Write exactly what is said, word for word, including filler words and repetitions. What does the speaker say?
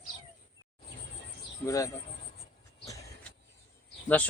ঘুরে দেখো। দর্শক।